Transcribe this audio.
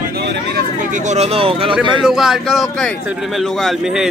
Mira, ese fue el que coronó. Primer lugar, ¿qué es lo que? Es el primer lugar, mi gente.